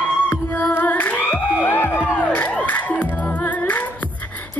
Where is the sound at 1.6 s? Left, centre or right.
Left.